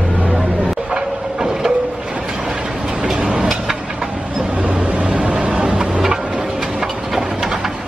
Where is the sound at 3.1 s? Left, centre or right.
Right.